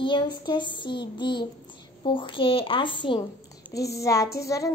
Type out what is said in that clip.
E eu esqueci de... Porque, assim, precisa tesoura.